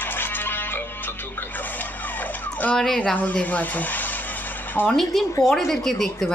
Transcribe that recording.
আরে রাহুল দেব আছে, অনেকদিন পর এদেরকে দেখতে।